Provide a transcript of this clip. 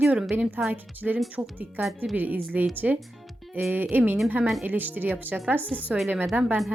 Biliyorum benim takipçilerim çok dikkatli bir izleyici. Eminim hemen eleştiri yapacaklar. Siz söylemeden ben